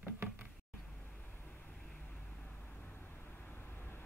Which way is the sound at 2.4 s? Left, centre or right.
Left.